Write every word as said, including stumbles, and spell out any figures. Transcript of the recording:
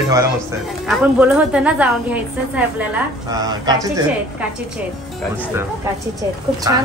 ठेवायला मस्त आहे. आपण बोलत होतो ना, जाऊ घ्यायचंच आहे आपल्याला. हा, काचेचे काचेचे आहेत, काचेचे आहेत. मस्त. काचेचे आहेत, खूप छान.